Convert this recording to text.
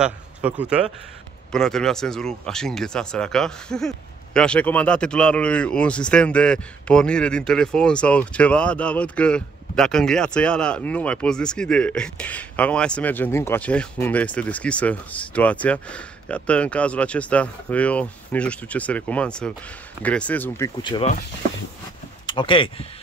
Făcută. Până a terminat senzorul, a și înghețat săraca. Eu aș recomanda titularului un sistem de pornire din telefon sau ceva, dar văd că dacă îngheață ea, nu mai poți deschide. Acum hai să mergem dincoace, unde este deschisă situația. Iată, în cazul acesta, eu nici nu știu ce să recomand, să-l gresez un pic cu ceva. Ok.